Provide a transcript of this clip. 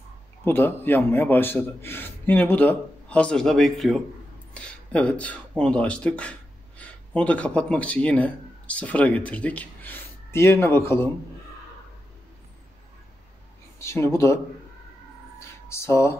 Bu da yanmaya başladı. Yine bu da hazırda bekliyor. Evet, onu da açtık. Onu da kapatmak için yine sıfıra getirdik. Diğerine bakalım. Şimdi bu da sağ.